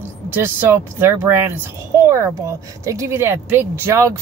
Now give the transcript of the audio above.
Dish soap, their brand is horrible. They give you that big jug.